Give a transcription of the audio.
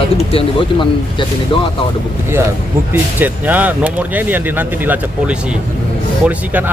Berarti bukti yang dibawa cuma chat ini doang atau ada bukti? Iya, bukti chatnya, nomornya ini yang nanti dilacak polisi. Polisi kan.